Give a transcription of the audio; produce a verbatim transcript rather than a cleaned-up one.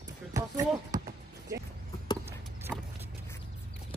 Good hustle.